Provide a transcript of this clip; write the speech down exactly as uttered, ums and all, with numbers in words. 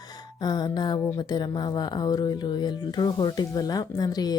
ಆ, ನಾವು ಮತ್ತು ನಮ್ಮ ಮಾವ ಅವರು ಇವರು ಎಲ್ಲರೂ ಹೊರಟಿದ್ವಲ್ಲ, ಅಂದರೆ.